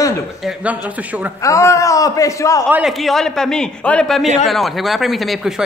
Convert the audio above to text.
É, nosso show, né? Oh, pessoal, olha aqui, olha pra mim, olha pra mim. Olha. Não, tem que olhar pra mim também, porque o show.